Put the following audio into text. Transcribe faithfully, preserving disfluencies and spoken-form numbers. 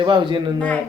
भाऊजीनं. नाही.